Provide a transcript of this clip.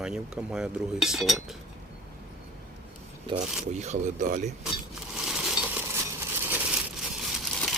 Анівка має другий сорт. Так, поїхали далі.